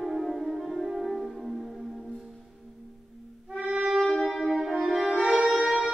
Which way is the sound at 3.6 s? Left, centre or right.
Right.